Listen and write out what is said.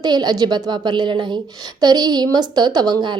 तेल अजिबात वापरलेलं नाही, तरीही मस्त तवंग आला.